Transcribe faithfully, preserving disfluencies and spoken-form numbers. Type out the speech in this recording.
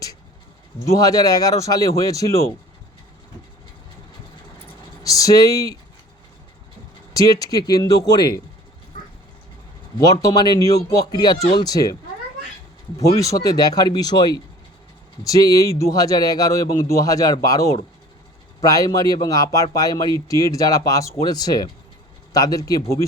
দু হাজার এগারো সালে হয়েছিল, সেই টেটকে কেন্দ্র করে বর্তমানে নিয়োগ প্রক্রিয়া চলছে। ভবিষ্যতে দেখার বিষয় যে এই দু হাজার এগারো এবং দু হাজার বারোর প্রাইমারি এবং upper primary TET যারা পাস করেছে, তাদেরকে ভবিষ্যৎ।